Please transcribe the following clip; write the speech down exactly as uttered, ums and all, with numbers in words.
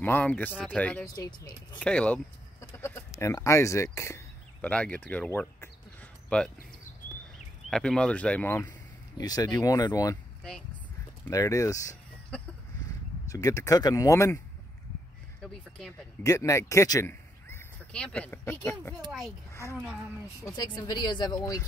Mom gets to take Happy Mother's Day to me. Caleb and Isaac, but I get to go to work. But happy Mother's Day, Mom. You said you wanted one. Thanks. There it is. So get to cooking, woman. It'll be for camping. Get in that kitchen. It's for camping. You can fit like, I don't know how many. We'll take some videos of it when we